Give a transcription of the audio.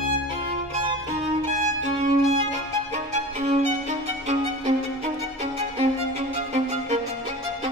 (no speech)